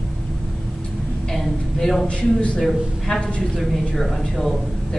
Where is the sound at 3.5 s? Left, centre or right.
Centre.